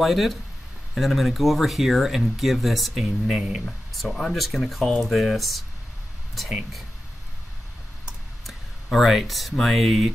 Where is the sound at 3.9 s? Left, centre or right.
Centre.